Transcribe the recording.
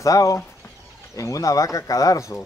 Basado en una vaca cadarzo.